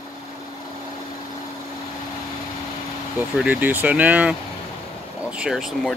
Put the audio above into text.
Feel free to do so now. I'll share some more